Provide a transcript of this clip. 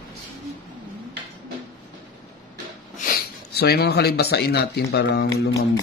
So, yung mga kaloy, basain natin para lumambot.